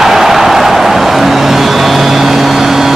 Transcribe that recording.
(no speech)